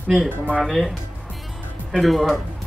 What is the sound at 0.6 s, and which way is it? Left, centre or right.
Speech, centre.